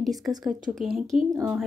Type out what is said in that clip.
Discuss कर चुके हैं कि।